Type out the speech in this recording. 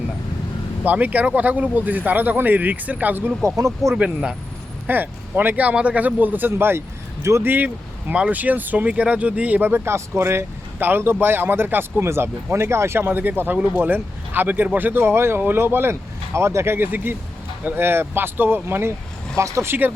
না। তো আমি কেন কথাগুলো বলতেছি, তারা যখন এই রিস্কের কাজগুলো কখনো করবেন না। হ্যাঁ, অনেকে আমাদের কাছে বলতেছেন ভাই যদি মালয়েশিয়ান শ্রমিকেরা যদি এভাবে কাজ করে তাহলে তো ভাই আমাদের কাজ কমে যাবে। অনেকে আসে আমাদেরকে কথাগুলো বলেন, আবেগের বসে তো হয় হলেও বলেন, আবার দেখা গেছে কি বাস্তব মানে বাস্তব স্বীকার।